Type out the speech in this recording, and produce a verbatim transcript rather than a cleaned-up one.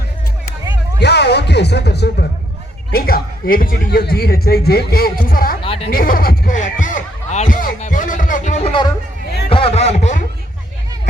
Yeah, okay, super super. ఇంకా A B C D F G H I J K. చూసారా, నేను కూడా మర్చిపోయా. కే, కే, కే లెటర్లో ఎంతమంది ఉన్నారు? రావాలి, రావాలి. పేరు?